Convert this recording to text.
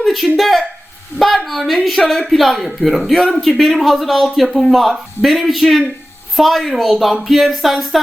Bunun için de ben örneğin şöyle bir plan yapıyorum. Diyorum ki benim hazır altyapım var. Benim için Firewall'dan, pfSense'ten.